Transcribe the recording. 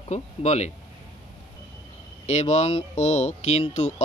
বলে। এবং, ও, কিন্তু।